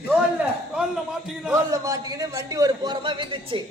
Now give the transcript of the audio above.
ரோல்ல மாட்டிக்கின்னு வண்டி ஒரு போறமா விந்துச்சு.